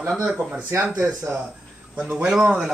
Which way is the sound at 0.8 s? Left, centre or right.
Centre.